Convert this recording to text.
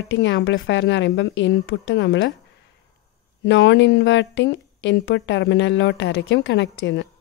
Amplifier എന്ന് പറയുമ്പം input നമ്മൾ non inverting input ടെർമിനലിലോട്ടായിരിക്കും connect ചെയ്യുന്നത്.